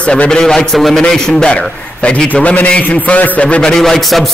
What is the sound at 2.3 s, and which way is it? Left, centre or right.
A man's voice, left.